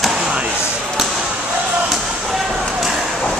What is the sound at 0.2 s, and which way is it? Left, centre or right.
Basketball bounce, centre.